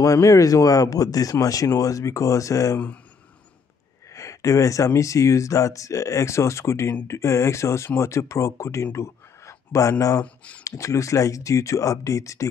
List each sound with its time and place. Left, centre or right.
0.0 s speech: left
4.1 s speech: left
8.9 s a sound: left
10.2 s speech: centre
10.6 s speech: left